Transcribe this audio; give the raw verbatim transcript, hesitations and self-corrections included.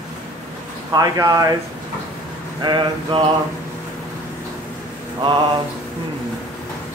Hi guys, and um, um, hmm.